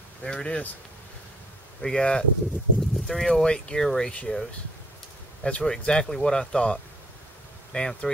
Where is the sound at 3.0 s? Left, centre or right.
Centre.